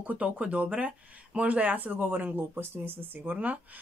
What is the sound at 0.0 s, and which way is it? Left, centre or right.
Speech, right.